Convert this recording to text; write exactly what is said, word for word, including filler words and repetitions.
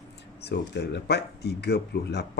So kita dapat tiga puluh lapan.